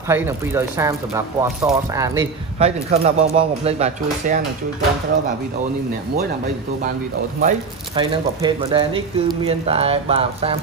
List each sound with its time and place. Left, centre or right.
0.1 s speech: centre
2.6 s speech: right
7.4 s speech: centre